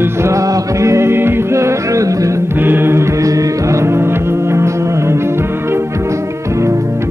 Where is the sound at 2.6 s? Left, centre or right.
Right.